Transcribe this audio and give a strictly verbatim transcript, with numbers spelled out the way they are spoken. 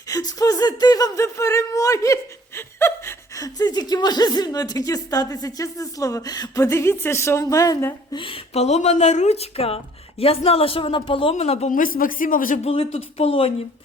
З позитивом до перемоги. Це тільки може зі мною таке статися, чесне слово. Подивіться, що в мене. Поломана ручка. Я знала, що вона поломана, бо ми з Максимом вже були тут в полоні.